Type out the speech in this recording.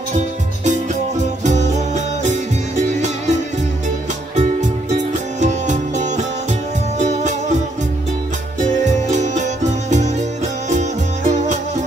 (no speech)